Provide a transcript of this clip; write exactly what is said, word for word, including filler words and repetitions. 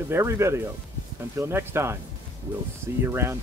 Of every video. Until next time, we'll see you around.